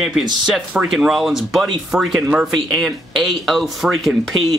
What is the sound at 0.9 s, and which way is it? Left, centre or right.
Speech, centre.